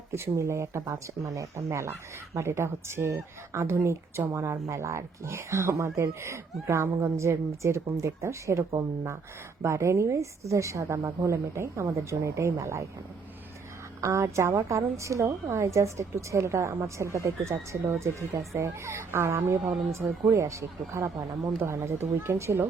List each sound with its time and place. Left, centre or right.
0.1 s a woman's voice: right
9.6 s a woman's voice: right
14.0 s a woman's voice: right